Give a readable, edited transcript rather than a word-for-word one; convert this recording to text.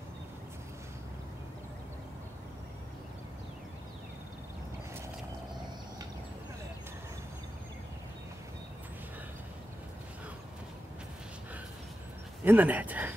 In the net.